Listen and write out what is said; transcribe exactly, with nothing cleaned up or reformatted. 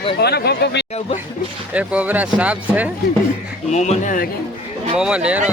એ cobra સાપ છે. Momo narrow.